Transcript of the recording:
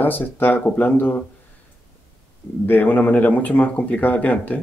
Se está acoplando de una manera mucho más complicada que antes.